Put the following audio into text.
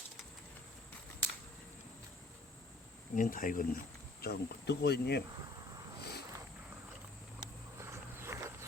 얘는 다 익었네. 좀 뜨거워 있니?